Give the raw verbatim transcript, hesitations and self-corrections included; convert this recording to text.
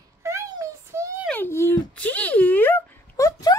I miss Hannah. You do? Well,